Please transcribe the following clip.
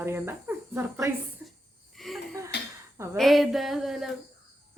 അറിയണ്ട, സർപ്രൈസ്. അപ്പൊ ഏതാ സ്ഥലം?